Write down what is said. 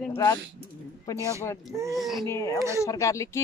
राहत पनि अब दिने अब सरकारले के।